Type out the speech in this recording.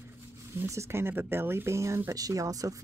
And this is kind of a belly band, but she also